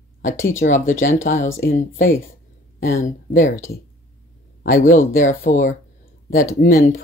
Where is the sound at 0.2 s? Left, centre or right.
Left.